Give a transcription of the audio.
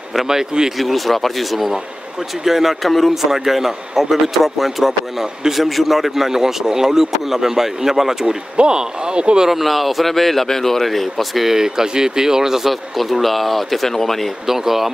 Vraiment, équipe équilibre sɔrɔ à partir de ce moment. Coach gagné, Cameroun fana gagné, aw bɛɛ bɛ 3 points 3 points na. Deuxième journée, aw de bɛna ɲɔgɔn sɔrɔ, nka olu ye kulun labɛnba ye, ɲɛ b'a la cogo di? Bon, o ko bɛ yɔrɔ min na, o fana bɛ labɛn dɔ wɛrɛ de ye, parce que ka jouer pays organisation contre la, o tɛ fɛn nɔgɔmani ye. Donc an.